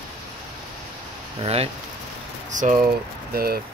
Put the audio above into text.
All right, so the